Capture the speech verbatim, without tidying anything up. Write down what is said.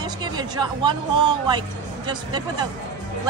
They just give you one whole, like, just, they put the